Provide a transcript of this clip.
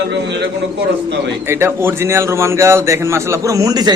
এটা কোনো খরচ না ভাই। এটা অরিজিনাল রোমান গাল দেখেন মাশাআল্লাহ, পুরো মুন্ডি।